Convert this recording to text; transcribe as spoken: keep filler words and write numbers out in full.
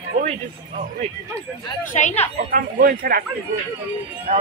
Oh wait, this. Oh wait. China. Oh, come go inside. Actually, go inside.